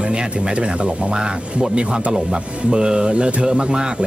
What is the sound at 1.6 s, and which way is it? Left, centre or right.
Speech, right.